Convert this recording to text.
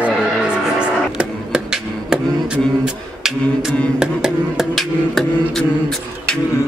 What it is.